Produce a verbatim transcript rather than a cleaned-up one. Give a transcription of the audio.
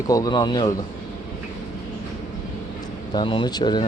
Olduğunu anlıyordu. Ben onu hiç öğrenemedim.